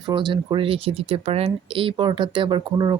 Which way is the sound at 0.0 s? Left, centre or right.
Centre.